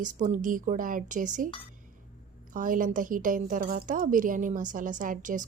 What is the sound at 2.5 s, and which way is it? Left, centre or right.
A woman's voice, right.